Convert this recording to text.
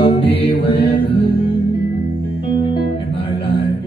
Lovely weather, and my life.